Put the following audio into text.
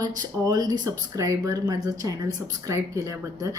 Much all the subscriber, माझं channel subscribe केल्याबद्दल.